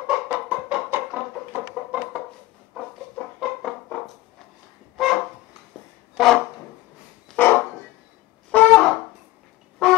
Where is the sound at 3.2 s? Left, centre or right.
Left.